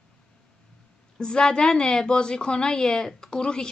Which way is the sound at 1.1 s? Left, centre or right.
Left.